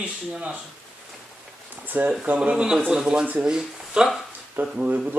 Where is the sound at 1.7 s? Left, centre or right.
Right.